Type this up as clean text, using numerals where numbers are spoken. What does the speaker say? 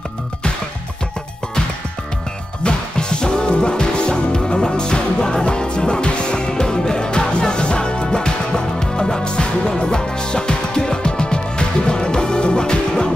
Rock, shock, rock, shock, rock, shock. We're gonna rock to rock, shock, baby. We're gonna rock, rock, rock, rock, shock. We're gonna rock, shock. Get up. We're gonna rock, rock, rock.